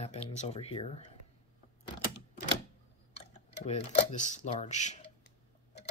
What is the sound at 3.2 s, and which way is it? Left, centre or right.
Speech, centre.